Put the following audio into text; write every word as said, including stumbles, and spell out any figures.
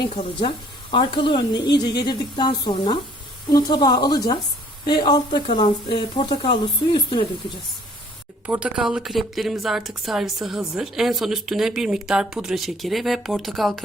Kalacak. Arkalı önlü iyice yedirdikten sonra bunu tabağa alacağız ve altta kalan e, portakallı suyu üstüne dökeceğiz. Portakallı kreplerimiz artık servise hazır. En son üstüne bir miktar pudra şekeri ve portakal